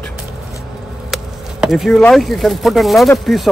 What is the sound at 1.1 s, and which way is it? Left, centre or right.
Speech, centre.